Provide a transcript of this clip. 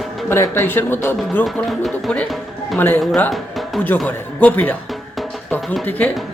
মানে একটা ইসের মতো বিগ্রহ করার মতো করে মানে ওরা পুজো করে গোপীরা। তখন থেকে।